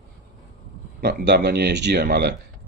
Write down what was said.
No, dawno nie jeździłem, ale